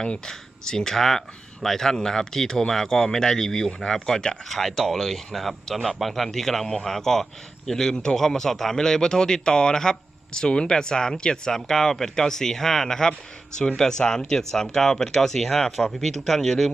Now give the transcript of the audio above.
สินค้าหลายท่านนะครับ ที่โทรมาก็ไม่ได้รีวิวนะครับ ก็จะขายต่อเลยนะครับสำหรับบางท่านที่กำลังมองหาก็อย่าลืมโทรเข้ามาสอบถามไปเลยเบอร์โทรติดต่อนะครับ 0837398945 นะครับ 0837398945 ฝากพี่ๆทุกท่านอย่าลืม